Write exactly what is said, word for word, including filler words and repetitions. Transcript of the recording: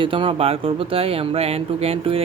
যেহেতু আমরা বার করবো, তাই আমরা এন টুকে এন টু।